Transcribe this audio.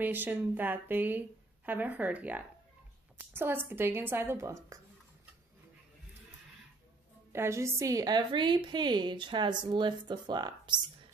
Information that they haven't heard yet. So let's dig inside the book. As you see, every page has Lift the Flaps.